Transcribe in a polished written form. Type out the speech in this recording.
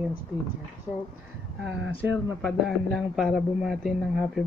Teacher. So, sir, napadaan lang para bumati ng happy